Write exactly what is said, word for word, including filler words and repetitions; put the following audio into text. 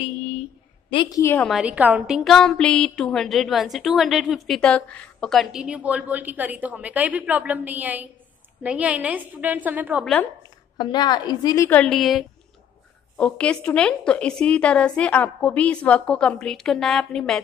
देखिए हमारी counting complete two hundred one से two hundred fifty तक, और कंटिन्यू बोल बोल के करी तो हमें कहीं भी प्रॉब्लम नहीं आई, नहीं आई ना स्टूडेंट्स हमें प्रॉब्लम, हमने इजीली कर लिए। ओके स्टूडेंट, तो इसी तरह से आपको भी इस वर्क को कंप्लीट करना है अपनी मैथ।